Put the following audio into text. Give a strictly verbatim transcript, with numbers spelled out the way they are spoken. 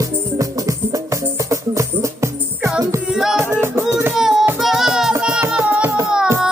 কান্দি আর ঘুরে।